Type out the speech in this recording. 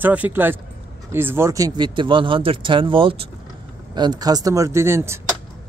Traffic light is working with the 110 volt and customer didn't.